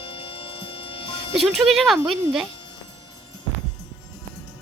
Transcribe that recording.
근데 전초기지가 안 보이는데?